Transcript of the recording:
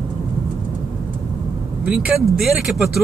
Brincadeira que a patroa.